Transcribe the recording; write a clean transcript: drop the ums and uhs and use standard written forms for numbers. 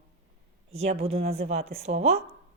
Я буду називати слова.